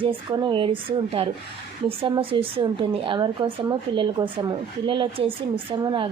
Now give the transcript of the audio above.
చేసుకొని ఏడుస్తూ ఉంటారు. మిస్సమ్మ చూస్తూ ఉంటుంది అమర్ కోసము, పిల్లల కోసము. పిల్లలు వచ్చేసి మిస్సమ్మను.